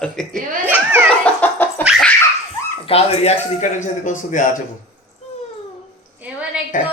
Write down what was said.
ఎవరు ఎక్కువ? కాదు, రియాక్షన్ ఇక్కడ నుంచి ఎందుకు వస్తుంది? ఆ చెప్పు. ఎవరు ఎక్కువ?